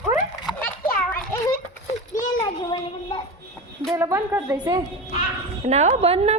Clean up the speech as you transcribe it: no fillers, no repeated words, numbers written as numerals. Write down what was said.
ડેલો બંધ કરી દઈશ હે? ના હો, બંધ ના.